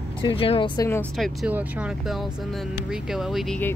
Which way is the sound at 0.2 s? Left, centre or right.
Left.